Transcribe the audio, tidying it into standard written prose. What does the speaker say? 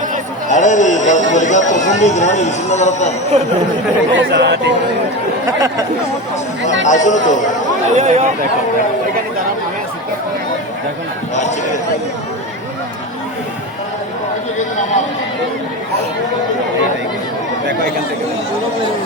আরে রে, কলিজা তো শুনবি, তোমার রিসিভ না করতে। আইসো তো। দেখো না। আচ্ছা, ঠিক আছে। দেখো এখান থেকে।